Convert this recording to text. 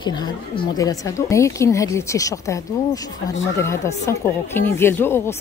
كاين هاد الموديلات هادو. هنايا كاين هاد les t-shirts هادو، شوفوا هاد الموديل هذا 5 اورو، كاينين ديال 2 اورو.